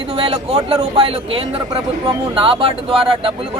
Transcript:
5,000 కోట్ల రూపాయలు కేంద్ర ప్రభుత్వము నాబార్డు ద్వారా డబ్బులు.